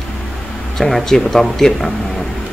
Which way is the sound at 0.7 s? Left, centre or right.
Centre.